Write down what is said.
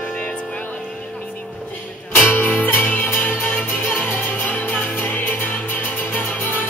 As well, and meeting with.